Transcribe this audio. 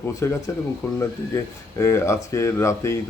পৌঁছে গেছেন এবং খুলনা থেকে আজকে রাতেই।